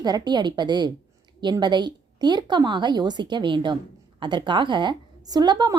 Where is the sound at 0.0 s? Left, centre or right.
Centre.